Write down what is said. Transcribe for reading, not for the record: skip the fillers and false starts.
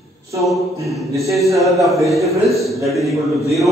So this is the phase difference, that is equal to 0.